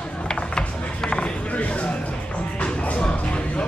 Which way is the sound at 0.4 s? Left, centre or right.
Left.